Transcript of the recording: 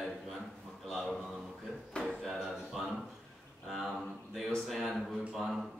ആയിരിക്കുവാൻ മക്കളാകുന്ന നമുക്ക് ദൈവത്തെ ആരാധിപ്പാനും ദൈവസ്നേഹം അനുഭവിപ്പാനും.